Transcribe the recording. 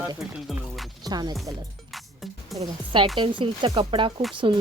Pastel colour वगैरे. छान आहेत कलर. बरोबर, सॅटन सिल्कचा कपडा खूप सुंदर.